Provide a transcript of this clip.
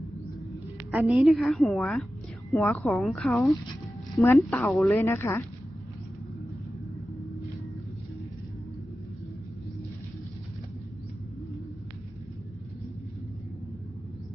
อันนี้นะคะหัวของเขา เหมือนเต่าเลยนะคะ